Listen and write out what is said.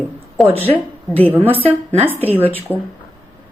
Отже, дивимося на стрілочку.